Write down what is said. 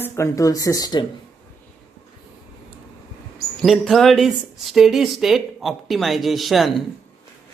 Control system. Then third is steady state optimization.